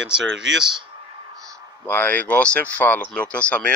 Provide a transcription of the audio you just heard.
No serviço, mas igual eu sempre falo, meu pensamento.